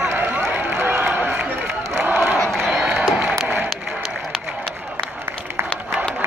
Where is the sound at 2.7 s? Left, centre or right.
Right.